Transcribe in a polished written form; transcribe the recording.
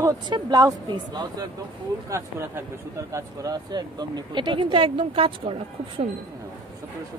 হচ্ছে blouse piece. Blouse একদম ফুল কাজ করা থাকবে, সুতার কাজ করা আছে একদম নিখুঁত। এটা কিন্তু একদম কাজ করা, খুব সুন্দর। 1700।